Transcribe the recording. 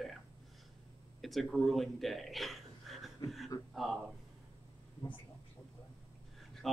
It's a grueling day.